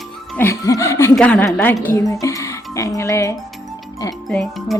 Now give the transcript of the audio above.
കാണാണ്ടാക്കിന്ന് ഞങ്ങളെ.